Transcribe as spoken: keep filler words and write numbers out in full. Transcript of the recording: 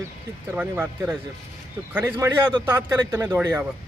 કરવાની વાત કરે છે. તો ખનીજ મળી આવે તો તાત્કાલિક તમે દોડી આવો.